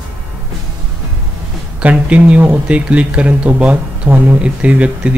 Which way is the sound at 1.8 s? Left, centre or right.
Right.